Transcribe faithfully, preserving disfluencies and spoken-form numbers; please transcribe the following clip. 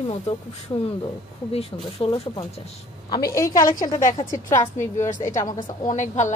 মতো, খুব সুন্দর, খুবই সুন্দর, ষোলোশো পঞ্চাশ। আমি এই কালেকশনটা দেখাচ্ছি, trust me viewers, এটা আমার কাছে অনেক ভালো।